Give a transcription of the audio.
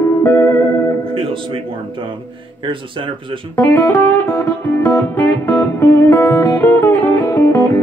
Real sweet warm tone. Here's the center position.